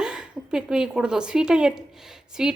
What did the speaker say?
ఉప్పు ఎక్కువ వేయకూడదు. స్వీట్.